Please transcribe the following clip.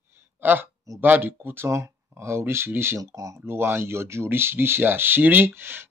Ah, Mohbad kú tán, oríṣiríṣi nǹkan ló wá ń yọjú, oríṣiríṣi àṣírí.